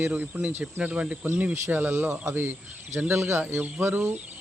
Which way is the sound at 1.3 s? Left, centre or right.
Right.